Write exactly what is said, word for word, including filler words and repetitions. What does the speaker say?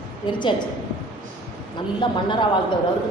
எரிச்சாச்சு. நல்லா மன்னராக வாழ்ந்தவர். அவருக்கு.